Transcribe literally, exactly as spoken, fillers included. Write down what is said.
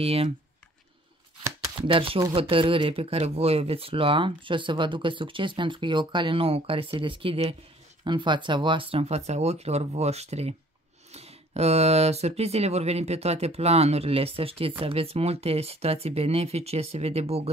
Dar și o hotărâre pe care voi o veți lua și o să vă aducă succes, pentru că e o cale nouă care se deschide în fața voastră, în fața ochilor voștri. Uh, surprizele vor veni pe toate planurile, să știți, aveți multe situații benefice, se vede bogăție.